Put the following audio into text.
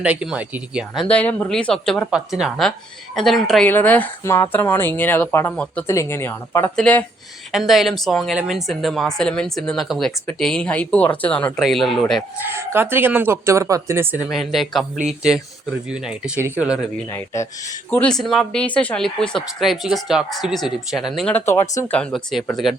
ആക്കി മാറ്റിയിരിക്കുകയാണ്. എന്തായാലും റിലീസ് ഒക്ടോബർ 10-നാണ്. എന്തായാലും ട്രെയിലർ മാത്രമാണോ ഇങ്ങനെ, അതോ പടം മൊത്തത്തിൽ എങ്ങനെയാണ്? പടത്തിൽ എന്തായാലും സോങ് എലമെൻറ്റ്സ് ഉണ്ട്, മാസ് എലമെൻറ്റ്സ് ഉണ്ട് എന്നൊക്കെ നമുക്ക് എക്സ്പെക്ട് ചെയ്യാം. ഇനി ഹൈപ്പ് കുറച്ചതാണോ ട്രെയിലറിലൂടെ? കാത്തിരിക്കാം നമുക്ക് ഒക്ടോബർ 10-ന് സിനിമേന്റെ കംപ്ലീറ്റ് റിവ്യൂവിനായിട്ട്, ശരിക്കുള്ള റിവ്യൂവിനായിട്ട്. കൂടുതൽ സിനിമ അപ്ഡേറ്റ്സ് ചാനലിൽ പോയി സബ്സ്ക്രൈബ് ചെയ്യുക. Stock studios YouTube channel. നിങ്ങളുടെ തോട്ട്സും കമൻറ്റ് ബോക്സ് രേഖപ്പെടുത്തുക.